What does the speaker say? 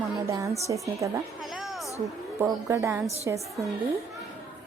మొన్న డ్యాన్స్ చేసింది కదా, సూపర్గా డ్యాన్స్ చేస్తుంది.